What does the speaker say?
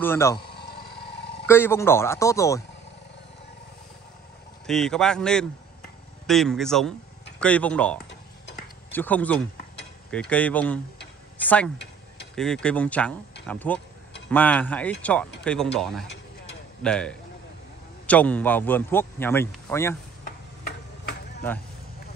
Đưa lên đầu. Cây vông đỏ đã tốt rồi thì các bác nên tìm cái giống cây vông đỏ, chứ không dùng cái cây vông xanh, cái cây vông trắng làm thuốc, mà hãy chọn cây vông đỏ này để trồng vào vườn thuốc nhà mình các bác nhé. Đây.